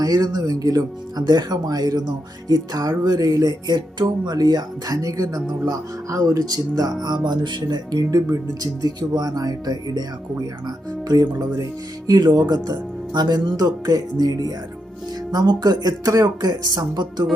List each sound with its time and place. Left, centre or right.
0.0 s speech: right
3.8 s speech: right
13.6 s speech: right